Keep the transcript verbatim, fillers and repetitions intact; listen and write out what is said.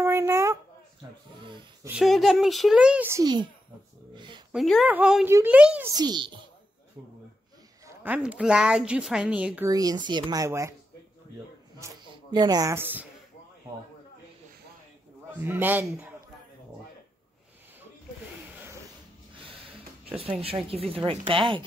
Right now? Absolutely right. So lazy. So that makes you lazy. Absolutely right. When you're at home, you're lazy. Totally. I'm glad you finally agree and see it my way. Yep. You're an ass. Paul. Men. Paul. Just making sure I give you the right bag.